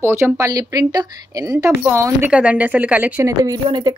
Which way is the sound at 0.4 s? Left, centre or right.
Right.